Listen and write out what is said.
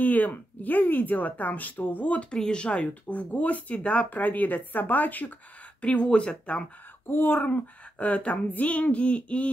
И я видела там, что вот приезжают в гости, да, проведать собачек, привозят там корм, там деньги. И